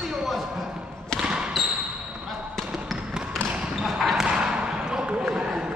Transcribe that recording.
哎呦我去！